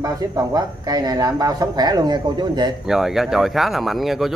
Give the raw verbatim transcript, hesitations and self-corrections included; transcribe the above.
Bao ship toàn quốc, cây này là bao sống khỏe luôn nha cô chú anh chị. Rồi ra chồi khá là mạnh nha cô chú.